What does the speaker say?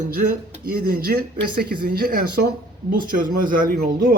7. ve 8. en son buz çözme özelliğinin olduğu.